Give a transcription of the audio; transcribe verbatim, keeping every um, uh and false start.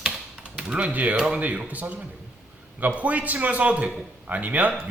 물론 이제 여러분들이 이렇게 써주면 되고, 그러니까 forEach문 써도 되고 아니면.